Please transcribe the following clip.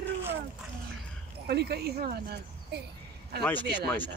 Oliko ihana? Maiskis, maiskis.